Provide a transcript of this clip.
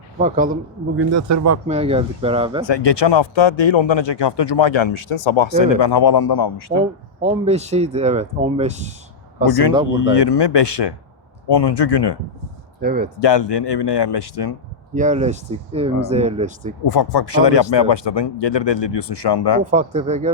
Bakalım bugün de tır bakmaya geldik beraber. Sen geçen hafta değil, ondan önceki hafta Cuma gelmiştin. Sabah seni ben havaalanından almıştım. 15'iydi, evet. 15 Bugün Kasım'da buradayım. 25'i. 10. günü. Evet. Geldin, evine yerleştin. Yerleştik, evimize yerleştik. Ufak ufak bir şeyler Alıştık. yapmaya başladın. Gelir de elde ediyorsun şu anda. Ufak tefek.